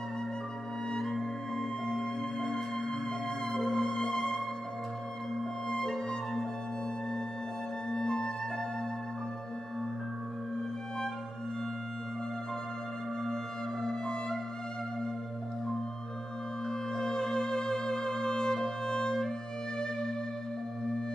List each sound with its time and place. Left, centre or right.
0.9 s music: centre
7.9 s music: centre
13.8 s music: centre
16.6 s music: centre